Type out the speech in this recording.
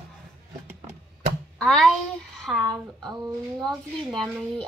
I have a lovely memory.